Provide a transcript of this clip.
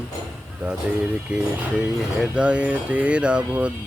তাদেরকে সেই হেদায়েতের আবদ্ধ।